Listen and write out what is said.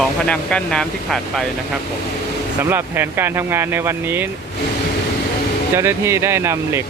ของพนังกั้นน้ำที่ขาดไปนะครับผมสำหรับแผนการทำงานในวันนี้ เจ้าหน้าที่ได้นำเหล็ก